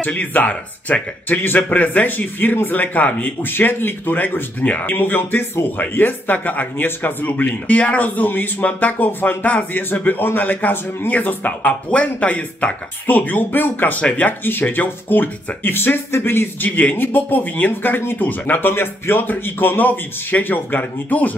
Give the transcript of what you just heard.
Czyli zaraz, czekaj. Czyli, że prezesi firm z lekami usiedli któregoś dnia i mówią, ty słuchaj, jest taka Agnieszka z Lublina. I ja, rozumiesz, mam taką fantazję, żeby ona lekarzem nie została. A puenta jest taka. W studiu był Kaszewiak i siedział w kurtce. I wszyscy byli zdziwieni, bo powinien w garniturze. Natomiast Piotr Ikonowicz siedział w garniturze.